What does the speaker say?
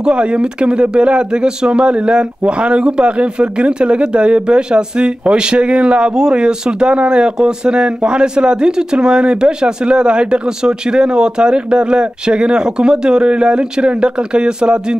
Lagu hayo mid ka mid a beelaha dega Somaliland, waxaanay ugu baaqeen fargelinta laga daayay beeshaasi oo ay sheegeen in la abuurayo suldaan aan ay aqoonsaneen. Waxaanay salaadiintu tilmaameen inay beeshaasi leedahay dhaqan soo jireen oo taariikh dheer leh, sheegeen inay xukuumaddii hore ilaalin jireen dhaqanka iyo salaadiinta.